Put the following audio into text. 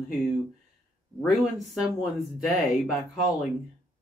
Who ruined someone's day by calling.